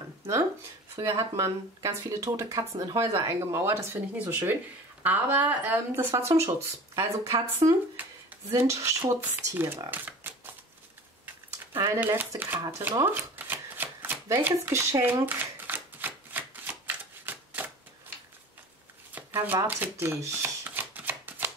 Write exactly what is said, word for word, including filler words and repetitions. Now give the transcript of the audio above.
Ne? Früher hat man ganz viele tote Katzen in Häuser eingemauert. Das finde ich nicht so schön. Aber ähm, das war zum Schutz. Also Katzen sind Schutztiere. Eine letzte Karte noch. Welches Geschenk erwartet dich?